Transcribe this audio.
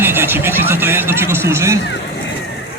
Dzieci, wiecie, co to jest, do czego służy?